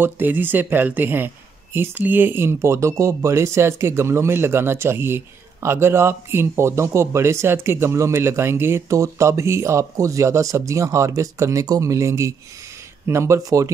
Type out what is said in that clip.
बहुत तेज़ी से फैलते हैं, इसलिए इन पौधों को बड़े साइज़ के गमलों में लगाना चाहिए। अगर आप इन पौधों को बड़े साइज़ के गमलों में लगाएंगे तो तब ही आपको ज़्यादा सब्जियां हार्वेस्ट करने को मिलेंगी। नंबर 14।